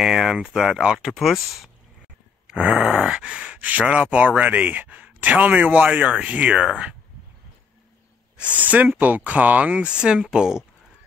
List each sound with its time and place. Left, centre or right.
0.0 s groan: centre
0.6 s speech: centre
2.5 s groan: right
2.8 s groan: centre
3.5 s speech: right
8.4 s speech: right; by 10.6 s centre